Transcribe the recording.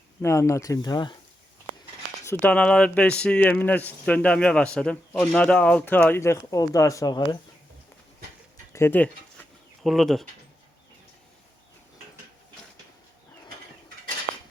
Ne anlatayım daha? Su danaları 5'i yemine döndürmeye başladım. Onlar da 6 aylık oldu aşağı yukarı. Kedi. Kulludur.